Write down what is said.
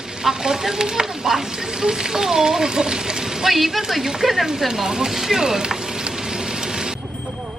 아, 겉에 부분은 맛있었어. 어, 입에서 육회 냄새 나. 슈.